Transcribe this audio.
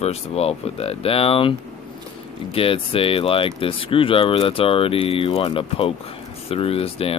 First of all, put that down. You get, say, like this screwdriver that's already wanting to poke through this damn